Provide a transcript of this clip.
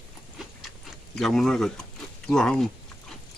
อย่างมันน้อยก็ตัวเขา